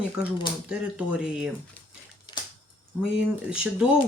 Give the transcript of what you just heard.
Кажу вам, території. Ми ще довго.